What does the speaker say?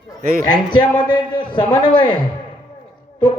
यांच्यामध्ये जो समन्वय आहे. तो.